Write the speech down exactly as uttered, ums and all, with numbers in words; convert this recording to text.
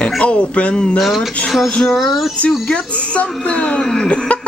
And open the treasure to get something!